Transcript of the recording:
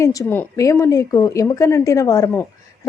మేము నీకు ఎముకనంటిన వారము.